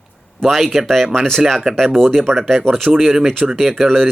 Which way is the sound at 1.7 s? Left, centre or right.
Centre.